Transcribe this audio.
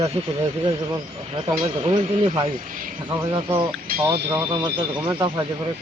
আছি কোথায় থেকে যেমন হয়তো আমরা ডকুমেন্ট নিয়ে পাই, টাকা পয়সা তো পাওয়া দূরের কথা, আমার ডকুমেন্টটা পাইলে পরে।